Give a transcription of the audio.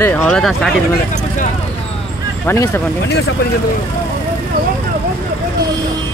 அவ்வளோதான், ஸ்டார்டிங் மேலே. வண்டிங்க ஸ்டாப் பண்ணி.